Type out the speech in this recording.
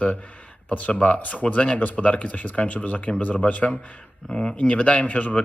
potrzeba schłodzenia gospodarki, co się skończy wysokim bezrobociem. I nie wydaje mi się, żeby